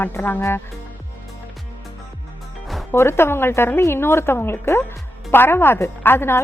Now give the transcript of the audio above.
மாட்டுறாங்க. ஒருத்தவங்கள்ட்ட இருந்து இன்னொருத்தவங்களுக்கு பரவாது. அதனால.